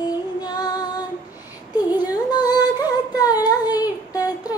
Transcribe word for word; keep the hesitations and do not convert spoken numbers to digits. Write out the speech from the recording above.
ഞാൻ തിരുനാഗത്തളയിട്ട.